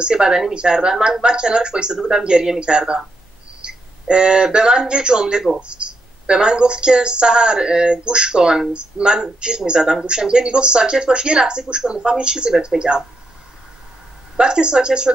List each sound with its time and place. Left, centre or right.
0.0 s speech: right
3.6 s speech: right
14.3 s speech: right